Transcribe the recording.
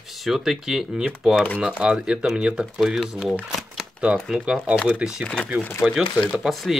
Все-таки не парно, а это мне так повезло. Так, ну-ка, а в этой C-3PO попадется? Это последний.